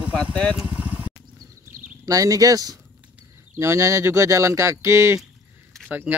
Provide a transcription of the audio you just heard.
Kabupaten. Nah ini guys, nyonyanya juga jalan kaki, nggak.